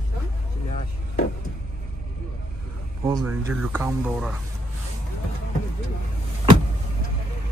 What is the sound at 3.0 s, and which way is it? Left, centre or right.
Speech, centre.